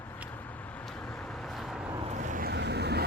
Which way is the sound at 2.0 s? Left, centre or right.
Right.